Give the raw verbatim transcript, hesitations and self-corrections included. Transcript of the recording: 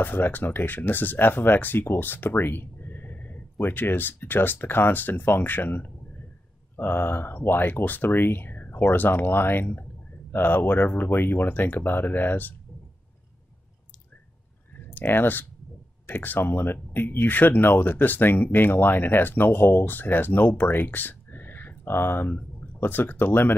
F of x notation. This is f of x equals three, which is just the constant function, uh, y equals three, horizontal line, uh, whatever way you want to think about it as. And let's pick some limit. You should know that this thing being a line, it has no holes, it has no breaks. Um, let's look at the limit.